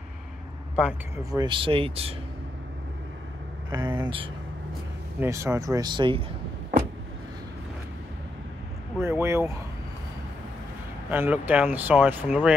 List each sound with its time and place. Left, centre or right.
0.7 s speech: centre
1.3 s speech: centre
3.7 s speech: centre
9.0 s speech: centre
11.1 s speech: centre